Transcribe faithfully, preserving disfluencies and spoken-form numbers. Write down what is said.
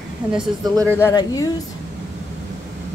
And this is the litter that I use.